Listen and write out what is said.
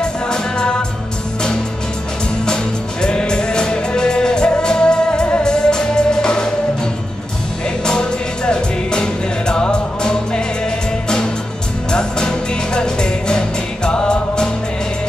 देखो जी जभी इन राहों में, रंग पिघलते हैं निगाहों में।